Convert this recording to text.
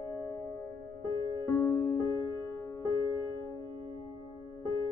(no speech)